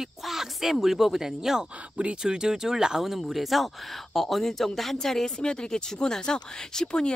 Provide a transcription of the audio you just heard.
꽉 센 물보다는요, 물이 졸졸졸 나오는 물에서 어느 정도 한 차례 스며들게 주고 나서 시포니아.